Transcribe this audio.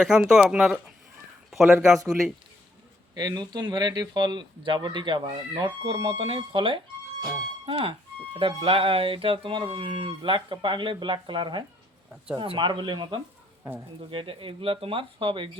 এখান তো আপনার ফলের গাছগুলি। এই নতুন ভ্যারাইটি ফল জাবটিকা বা নটকোর মতনই ফলে। হ্যাঁ, এটা ব্ল্যাক, এটা তোমার ব্ল্যাক পাকলে ব্ল্যাক কালার হয়। আচ্ছা। হ্যাঁ, মার্বেলের মতন। হ্যাঁ। কিন্তু এটা এগুলা তোমার সব।